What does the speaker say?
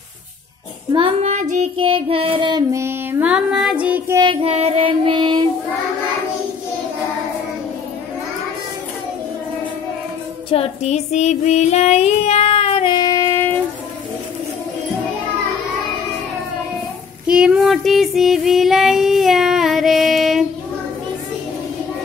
मामा जी के घर में, मामा जी के घर में छोटी सी बिलैया रे, की मोटी सी बिलैया रे।